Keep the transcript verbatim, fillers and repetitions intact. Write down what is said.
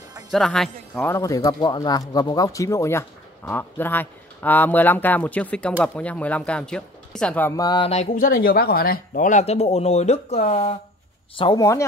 Rất là hay. Đó, nó có thể gập gọn vào, gập một góc chín độ nha. Đó, rất là hay. À, mười lăm k một chiếc phích cắm gập nhá, mười lăm k một chiếc. Cái sản phẩm này cũng rất là nhiều bác hỏi này, đó là cái bộ nồi Đức uh, sáu món nha.